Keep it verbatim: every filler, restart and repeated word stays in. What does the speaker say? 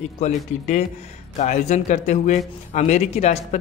Equality day का आयोजन करते हुए अमेरिकी राष्ट्रपति।